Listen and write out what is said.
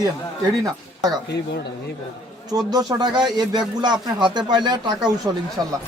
Edina টাকা 1400 টাকা। এই ব্যাগগুলো আপনি হাতে পাইলে টাকা উসল ইনশাল্লাহ।